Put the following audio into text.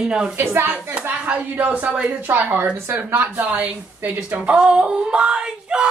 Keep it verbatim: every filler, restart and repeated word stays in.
You know, is that is that how you know somebody to try hard? Instead of not dying, they just don't get Oh my god!